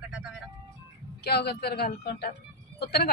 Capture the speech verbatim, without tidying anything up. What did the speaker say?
कटा था मेरा। क्या हो गया तेरे गाल कटा? कुत्ते ने।